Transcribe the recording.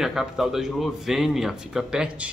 A capital da Eslovênia, fica pertinho.